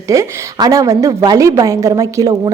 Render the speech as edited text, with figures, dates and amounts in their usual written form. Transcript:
ஆனால் வந்து வலி பயங்கரமாக கீழே ஊன.